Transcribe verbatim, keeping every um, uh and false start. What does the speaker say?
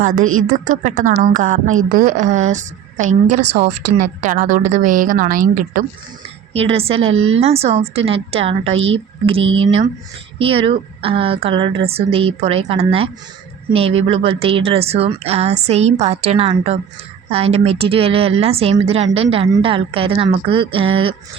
അത് ഇതൊക്കെ പെട്ടെന്ന് ഉണങ്ങും, കാരണം ഇത് ഭയങ്കര സോഫ്റ്റ് നെറ്റാണ്. അതുകൊണ്ട് ഇത് വേഗം ഉണങ്ങി കിട്ടും. ഈ ഡ്രസ്സിലെല്ലാം സോഫ്റ്റ് നെറ്റാണ് കേട്ടോ. ഈ ഗ്രീനും ഈ ഒരു കളർ ഡ്രസ്സും ഈ പുറകെ കാണുന്ന നേവി ബ്ലൂ പോലത്തെ ഈ ഡ്രസ്സും സെയിം പാറ്റേൺ ആണ് കേട്ടോ. അതിന്റെ മെറ്റീരിയലും എല്ലാം സെയിം. ഇത് രണ്ടും രണ്ടാൾക്കാർ നമുക്ക്.